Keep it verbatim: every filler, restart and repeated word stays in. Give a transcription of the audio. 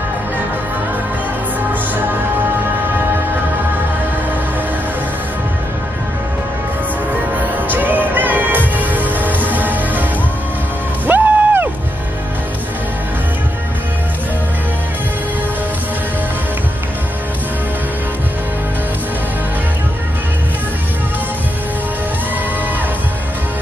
Woo!